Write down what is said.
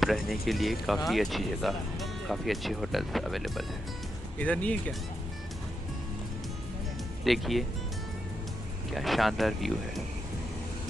रहने के लिए काफ़ी अच्छी जगह, काफ़ी अच्छे होटल्स अवेलेबल है। इधर नहीं है क्या? देखिए क्या शानदार व्यू है।